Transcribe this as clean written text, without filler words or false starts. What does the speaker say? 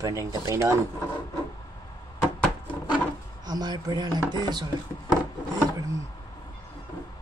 Printing the paint on. I might print it like this or like this, but.